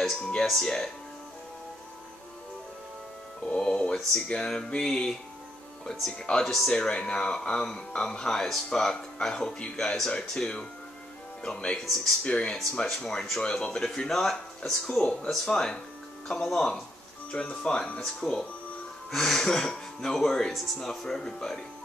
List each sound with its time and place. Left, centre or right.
0.0 s speech: centre
3.4 s speech: centre
11.8 s speech: centre
12.2 s speech: left
13.0 s speech: centre
17.3 s speech: left
18.2 s speech: centre